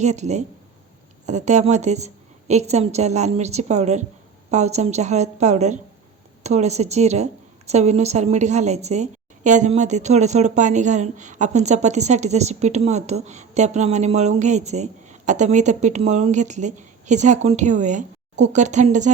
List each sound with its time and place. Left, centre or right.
0.0 s a woman's voice: right